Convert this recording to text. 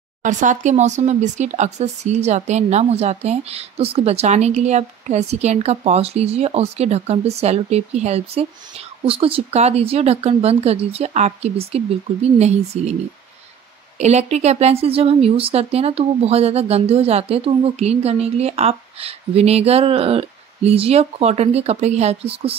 बरसात के मौसम में बिस्किट अक्सर सील जाते हैं, नम हो जाते हैं, तो उसके बचाने के लिए आप डेसिकेंट का पाउच लीजिए और उसके ढक्कन पर सेलो टेप की हेल्प से उसको चिपका दीजिए और ढक्कन बंद कर दीजिए। आपके बिस्किट बिल्कुल भी नहीं सीलेंगे। इलेक्ट्रिक अप्लायंसेज जब हम यूज़ करते हैं ना तो वो बहुत ज़्यादा गंदे हो जाते हैं, तो उनको क्लीन करने के लिए आप विनेगर लीजिए और कॉटन के कपड़े की हेल्प से उसको।